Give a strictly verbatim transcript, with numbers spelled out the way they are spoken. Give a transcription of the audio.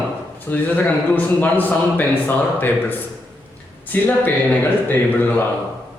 So this is the conclusion one, some pens are tables. ചില പേനകൾ ടേബിളുകളാണ്.